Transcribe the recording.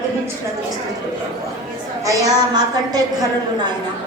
అనుగ్రహించినందుకు స్తుతులు ప్రభువా. అయ్యా, మాకంటే ఘనులు నాయన.